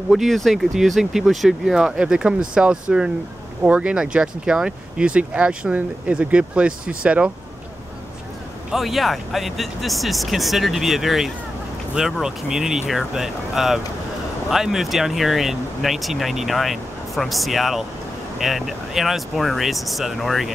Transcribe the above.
What do you think? Do you think people should, if they come to Southern Oregon, like Jackson County, do you think Ashland is a good place to settle? Oh yeah, I mean, this is considered to be a very liberal community here, but I moved down here in 1999 from Seattle, and I was born and raised in Southern Oregon.